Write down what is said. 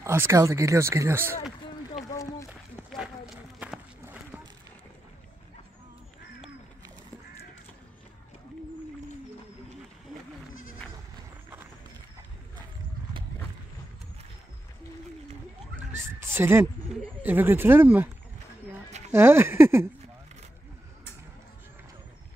Az kaldı, geliyoruz geliyoruz. Selin, eve götürelim mi? Ya. He?